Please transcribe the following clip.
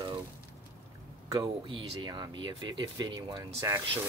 So go easy on me if anyone's actually